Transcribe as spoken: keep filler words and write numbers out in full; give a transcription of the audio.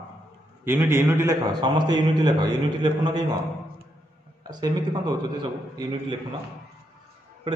Unit unit ଲେଖ ସମସ୍ତେ unit ଲେଖ। ୟୁନିଟ୍ ଲେଖୁନ କେହି କ'ଣ? ସେମିତି କ'ଣ ଦଉଛ ଯେ ସବୁ ୟୁନିଟ୍ ଲେଖୁନ। ଗୋଟେ।